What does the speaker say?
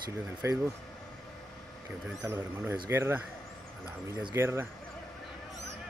En el Facebook, que enfrenta a los hermanos Esguerra, a la familia Esguerra.